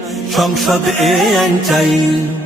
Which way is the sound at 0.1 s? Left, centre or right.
Centre.